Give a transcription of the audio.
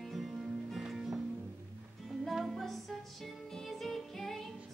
Love was such an easy game.